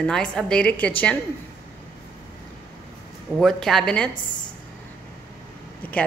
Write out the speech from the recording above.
A nice updated kitchen, wood cabinets. The